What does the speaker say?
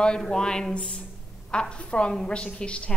Road winds up from Rishikesh town.